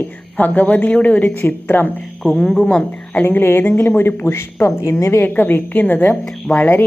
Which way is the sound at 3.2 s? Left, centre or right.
Left.